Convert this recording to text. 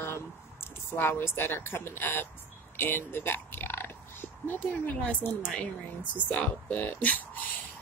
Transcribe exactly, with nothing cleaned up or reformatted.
Um, the flowers that are coming up in the backyard. And I didn't realize one of my earrings was out, but.